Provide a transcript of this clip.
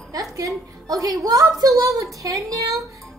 That's good. Okay, we're up to level 10 now.